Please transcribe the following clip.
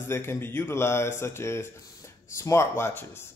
That can be utilized, such as smartwatches.